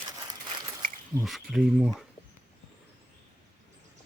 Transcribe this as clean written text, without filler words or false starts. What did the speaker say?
Ось клеймо.